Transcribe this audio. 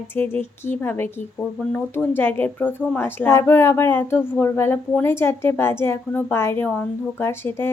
যে কিভাবে কি করব, নতুন জায়গায় প্রথম আসলাম, তারপর আবার এত ভোরবেলা 3:45 বাজে, এখনো বাইরে অন্ধকার, সেটাই।